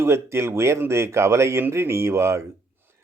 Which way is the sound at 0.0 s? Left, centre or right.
Right.